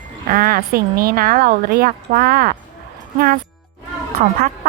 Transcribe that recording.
สิ่งนี้นะเราเรียกว่า งาน ของภาคใ